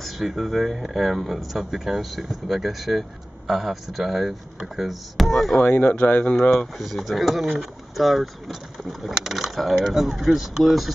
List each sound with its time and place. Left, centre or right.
0.0 s speech: centre
5.6 s speech: left
6.5 s speech: centre